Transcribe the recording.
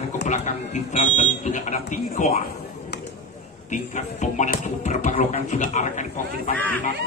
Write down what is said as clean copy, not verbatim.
Ke belakang Citra tentunya ada Tingkoa. Tingkat pemain cukup berpengaruh sudah arahkan di posisi depan.